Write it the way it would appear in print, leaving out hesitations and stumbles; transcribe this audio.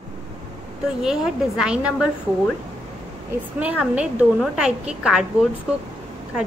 तो ये है डिज़ाइन नंबर 4। इसमें हमने दोनों टाइप के कार्डबोर्ड्स को